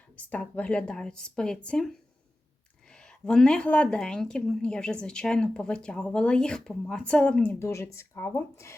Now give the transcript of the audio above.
Ось так виглядають спиці. Вони гладенькі, я вже, звичайно, повитягувала їх, помацала, мені дуже цікаво.